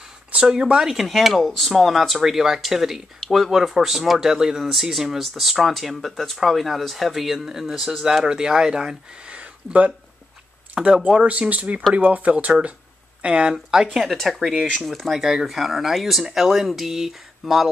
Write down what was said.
So your body can handle small amounts of radioactivity. What of course is more deadly than the cesium is the strontium, but that's probably not as heavy in this as that or the iodine. But the water seems to be pretty well filtered, and I can't detect radiation with my Geiger counter, and I use an LND Model